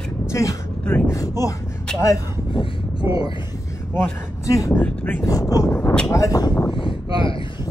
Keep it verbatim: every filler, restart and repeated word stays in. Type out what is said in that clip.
Two, three, four, five, four. One, two, three, four, five, five.